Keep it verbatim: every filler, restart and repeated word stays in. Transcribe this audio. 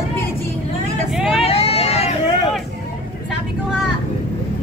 Billie Jean, Louis the Yes! Sabi ko nga,